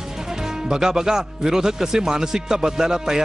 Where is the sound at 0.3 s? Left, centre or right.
Centre.